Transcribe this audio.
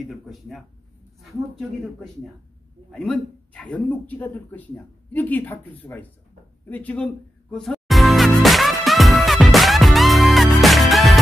될 것이냐, 상업적이 될 것이냐, 아니면 자연 녹지가 될 것이냐, 이렇게 바뀔 수가 있어. 근데 지금 그.